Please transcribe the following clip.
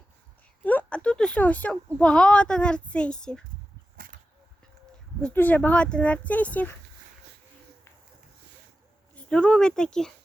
Ну, а тут усе багато нарцисів. Ось дуже багато нарцисів. Здорові такі.